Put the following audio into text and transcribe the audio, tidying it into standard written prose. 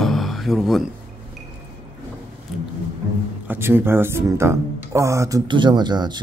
여러분, 아침이 밝았습니다. 와, 눈 뜨자마자.